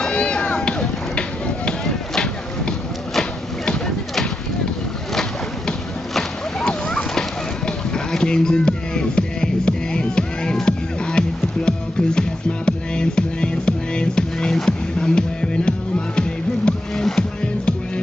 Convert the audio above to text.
I came to dance, dance, dance, dance. I hit the floor 'cause that's my plans, plans, plans, plans. I'm wearing all my favorite brands, brands, brands.